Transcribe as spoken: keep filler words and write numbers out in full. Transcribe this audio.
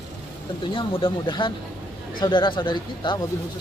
Tentunya mudah-mudahan saudara-saudari kita, wabil khusus.